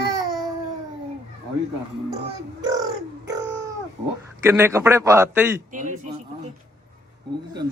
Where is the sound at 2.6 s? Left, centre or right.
Centre.